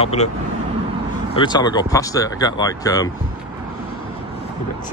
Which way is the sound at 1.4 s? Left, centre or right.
Centre.